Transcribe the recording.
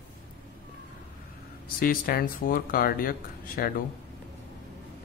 C stands for cardiac shadow.